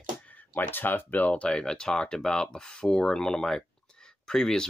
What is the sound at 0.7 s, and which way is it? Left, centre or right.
Speech, left.